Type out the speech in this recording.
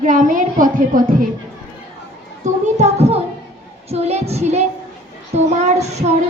গ্রামের পথে পথে। তুমি তখন চলেছিলে তোমার স্বর।